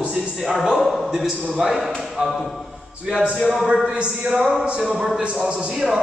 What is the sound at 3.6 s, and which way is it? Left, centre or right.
A man's voice, right.